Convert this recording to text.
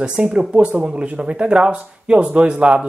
É sempre oposto ao ângulo de 90 graus e aos dois lados.